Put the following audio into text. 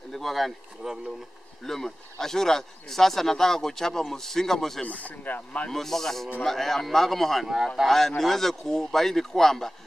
Ilikuwa gani? Lumen. Ashura, sasa nataka kuchapa msinga mzima. Singa Morgan. Mohan. Niweze kubaini kwamba.